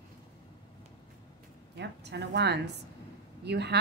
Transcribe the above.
Yep, Ten of Wands. You